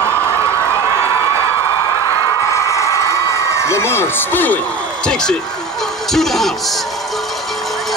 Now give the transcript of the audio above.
Lamar Sperling takes it to the house.